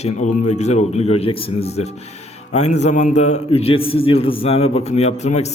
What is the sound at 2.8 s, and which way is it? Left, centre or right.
A man's voice, left.